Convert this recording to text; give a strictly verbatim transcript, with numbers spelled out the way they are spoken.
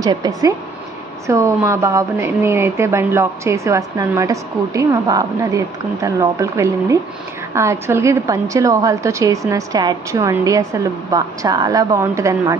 చెప్పేసి. సో మా బాబుని నేనైతే బండి లాక్ చేసి వస్తున్నాను అనమాట, స్కూటీ. మా బాబుని అది ఎత్తుకుని తను లోపలికి వెళ్ళింది. యాక్చువల్గా ఇది పంచలోహాలతో చేసిన స్టాచ్యూ అండి. అసలు బా చాలా బాగుంటుంది అనమాట.